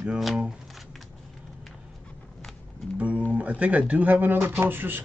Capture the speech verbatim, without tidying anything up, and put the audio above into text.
Go. Boom. I think I do have another poster.